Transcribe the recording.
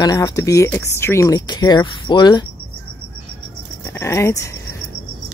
Gonna have to be extremely careful. All right.